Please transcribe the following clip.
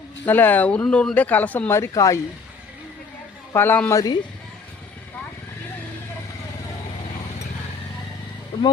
நல்லா உருண்டை உருண்டை கலசம் மாதிரி காய், பழம் மாதிரி. ரொம்ப.